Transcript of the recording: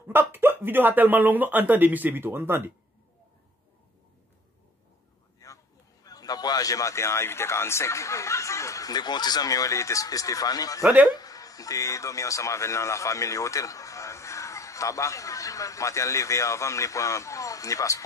M pap kite videyo sa tèlman long non, ann tande misye pito, ann tande. M t ap vwayaje maten an a 8 è 45. M te gen yon ti zanmi yo rele Estefani. Tande wi. M te dòmi ansanm avè l nan La Familia Hotel, Taba. Maten an l leve anvan m, li pran ni paspò.